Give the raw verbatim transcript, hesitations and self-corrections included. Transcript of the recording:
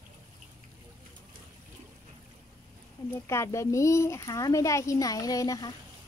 บรรยากาศแบบนี้หาไม่ได้ที่ไหนเลยนะคะ